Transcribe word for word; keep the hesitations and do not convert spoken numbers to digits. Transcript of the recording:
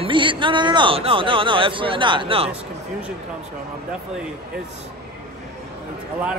Me? No, no, no, no, no, no, no, absolutely not. No. This confusion comes from. I'm definitely, it's, it's a lot of.